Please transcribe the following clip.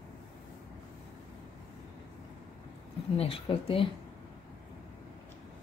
Next करते हैं।